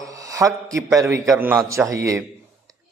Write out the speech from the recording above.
हक की पैरवी करना चाहिए।